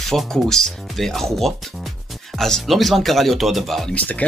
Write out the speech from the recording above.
פוקוס ועכורות? אז לא מזמן קרה לי אותו הדבר, אני מסתכל.